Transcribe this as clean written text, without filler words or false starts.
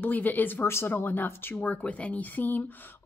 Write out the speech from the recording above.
Believe it is versatile enough to work with any theme.